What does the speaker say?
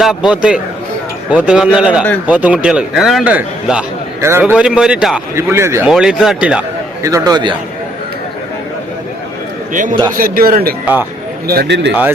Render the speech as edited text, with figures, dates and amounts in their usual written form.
പോത്ത് പോത്ത് കന്നുള്ളതാ, പോത്തും കുട്ടികള്. ഏതാ വേണ്ടേ? ഇതാ. ഏതാ? പോരും പോരിട്ടാ. ഈ പുള്ളി മതിയാ? മോളിട്ട് തട്ടില്ല. ഈ തൊട്ട് മതിയാ? സെറ്റ് വരുന്നുണ്ട്. ആ. ഷെഡിന്റെ. ആ.